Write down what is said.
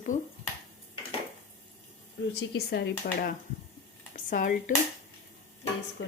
రుచికి సరిపడా సాల్ట్ వేసుకొని.